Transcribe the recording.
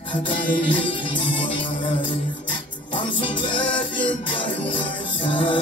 I gotta make you wife. I'm so glad you're by my side.